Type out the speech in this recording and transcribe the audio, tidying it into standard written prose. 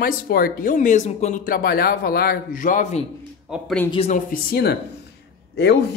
Mais forte. Eu mesmo, quando trabalhava lá, jovem aprendiz na oficina, eu